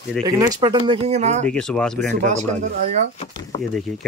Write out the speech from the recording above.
ये देखिए। एक नेक्स्ट पैटर्न देखेंगे ना, देखिए सुभाष ब्रांड का कपड़ा आएगा। ये देखिए।